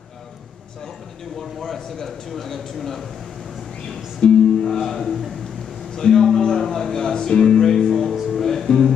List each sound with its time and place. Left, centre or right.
1.4 s speech: centre
3.8 s speech: left
4.6 s speech: centre
7.9 s music: centre